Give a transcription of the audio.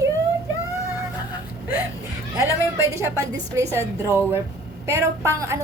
Cute! Alam mo yung pwede siya pang-display sa drawer. Pero pang ano.